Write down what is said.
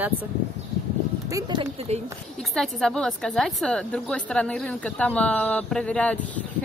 И, кстати, забыла сказать, с другой стороны рынка там проверяют.